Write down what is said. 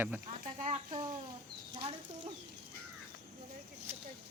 आता काय अख्खं झाड तोडून.